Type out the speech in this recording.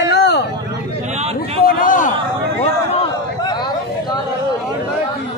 रुको ना।